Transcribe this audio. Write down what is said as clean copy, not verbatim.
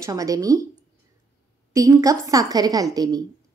याच्यामध्ये मी 3 कप साखर घालते मी.